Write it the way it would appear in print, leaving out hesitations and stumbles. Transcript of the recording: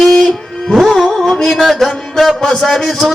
ಹೂವಿನ ಗಂಧ ಪಸರಿಸು.